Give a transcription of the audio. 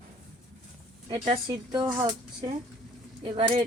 এটা সিদ্ধ হচ্ছে। এবারে।